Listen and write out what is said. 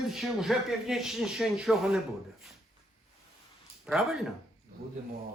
Чи вже північніше нічого не буде? Правильно? Будемо.